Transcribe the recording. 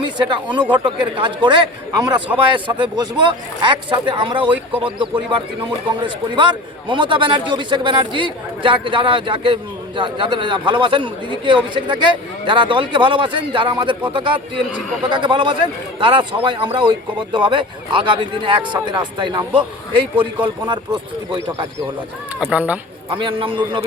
সেটা অনুঘটকের কাজ করে আমরা সবাইয়ের সাথে বসবো, একসাথে আমরা ঐক্যবদ্ধ পরিবার, তৃণমূল কংগ্রেস পরিবার, মমতা ব্যানার্জি, অভিষেক ব্যানার্জি, যাদের ভালোবাসেন দিদিকে, অভিষেক দাকে, যারা দলকে ভালোবাসেন, যারা আমাদের পতাকা টিএমসি পতাকাকে ভালোবাসেন, তারা সবাই আমরা ঐক্যবদ্ধভাবে আগামী দিনে একসাথে রাস্তায় নামবো। এই পরিকল্পনার প্রস্তুতি বৈঠক আজকে হলো। আপনার নাম? আমি আর নাম নূর নবী।